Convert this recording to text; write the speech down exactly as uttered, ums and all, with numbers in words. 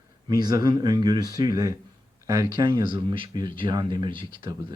Mizahın öngörüsüyle erken yazılmış bir Cihan Demirci kitabıdır.